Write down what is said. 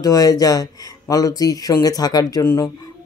হয়ে যায় মালতীর সঙ্গে থাকার জন্য।